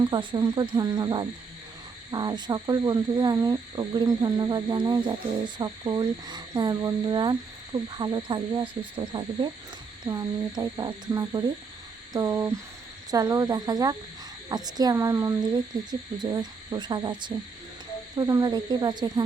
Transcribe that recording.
অসংখ্য ধন্যবাদ। আর সকল বন্ধুদের আমি অগ্রিম ধন্যবাদ জানাই, যাতে সকল বন্ধুরা খুব ভালো থাকবে আর সুস্থ থাকবে। তো আমি এটাই প্রার্থনা করি। তো চলো দেখা যাক আজকে আমার মন্দিরে কী কী পুজোর প্রসাদ আছে। তো তোমরা দেখতেই পাচ্ছ এখানে।